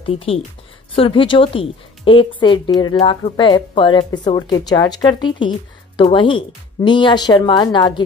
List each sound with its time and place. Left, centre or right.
0.0 s speech: left